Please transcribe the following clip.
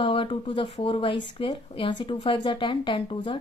होगा 2 2 ज़ा 4 Y square, यहाँ से 2 5 ज़ा 10, 10 2 ज़ा।